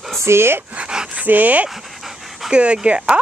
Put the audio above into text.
Sit. Sit. Good girl.